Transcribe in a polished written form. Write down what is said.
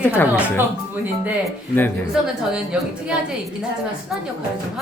어떻게 하고 있어요? 어려운 부분인데 네네. 우선은 저는 여기 triage에 있긴 하지만 순환 역할을 좀.